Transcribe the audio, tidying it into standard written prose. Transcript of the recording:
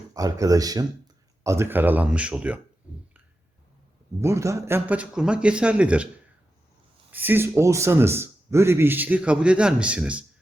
Arkadaşın adı karalanmış oluyor. Burada empati kurmak yeterlidir. Siz olsanız böyle bir işçiliği kabul eder misiniz?